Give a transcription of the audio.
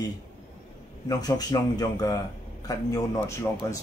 Nongshong shnong jong ka 17 North Shillong.